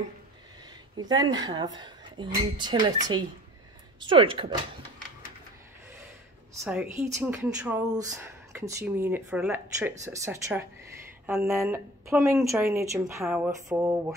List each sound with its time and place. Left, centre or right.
0.9 s speech: centre
4.0 s speech: centre
6.6 s speech: centre